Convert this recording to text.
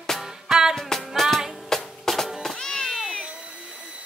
Out of my mind.